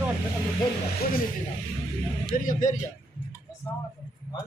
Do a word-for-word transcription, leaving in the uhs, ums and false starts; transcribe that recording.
फेरिया कुछ नहीं पीना, फेरिया फेरिया।